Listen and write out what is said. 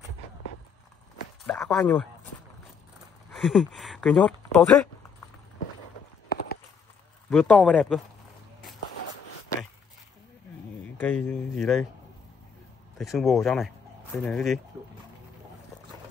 Đã quá anh ơi. Cây nhót to thế. Vừa to và đẹp cơ. Này. Cây gì đây? Thạch xương bồ trong này. Đây là cái gì?